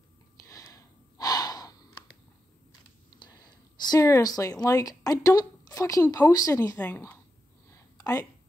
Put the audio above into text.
Seriously, like, I don't fucking post anything.